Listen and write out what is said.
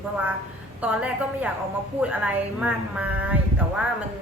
เพราะว่าตอนแรกก็ไม่อยากออกมาพูดอะไรมากมาย แต่ว่ามัน